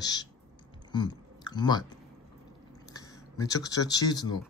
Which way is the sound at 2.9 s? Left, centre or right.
Centre.